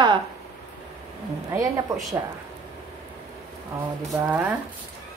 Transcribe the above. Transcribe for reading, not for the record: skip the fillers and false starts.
Ayan na po siya. Oh, di ba?